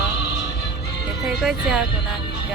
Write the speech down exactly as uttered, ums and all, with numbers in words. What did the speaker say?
이렇게 설거지하고 나니까.